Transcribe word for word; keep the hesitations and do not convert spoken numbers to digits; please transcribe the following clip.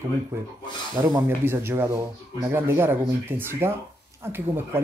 Comunque la Roma a mio avviso ha giocato una grande gara come intensità, anche come qualità.